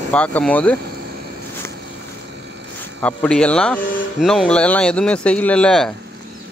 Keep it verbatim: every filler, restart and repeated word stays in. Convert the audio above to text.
பார்க்கும்போது அப்படியெல்லாம் இன்னும் உங்களை எல்லாம் எதுவுமே செய்யலைல்ல.